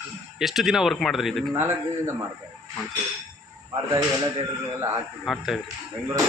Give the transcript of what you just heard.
ಎಷ್ಟು ದಿನ ವರ್ಕ್ ಮಾಡಿದ್ರಿ ಇದಕ್ಕೆ? 4 ದಿನದಿಂದ ಮಾಡ್ತಾ ಇದ್ದೀವಿ. ಎಲ್ಲ ಥಿಯೇಟರ್ಗಳೆಲ್ಲ ಹಾಕ್ತೀವಿ. ಹಾಕ್ತಾಯಿದ್ರಿ. ಬೆಂಗಳೂರಲ್ಲಿ.